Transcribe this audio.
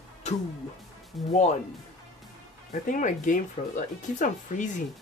2, 1. I think my game froze. It keeps on freezing.